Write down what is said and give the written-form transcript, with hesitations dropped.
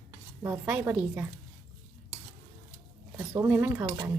หลอดไฟพอดีจ้ะ ผสมให้มันเข้ากัน